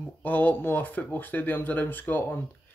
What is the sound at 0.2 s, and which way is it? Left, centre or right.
Speech, left.